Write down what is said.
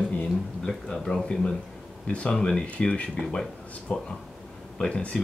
In black brown pigment. This one, when it heals, should be white spot. But you can see.